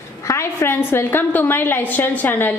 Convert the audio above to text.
Hi friends, welcome to my lifestyle channel.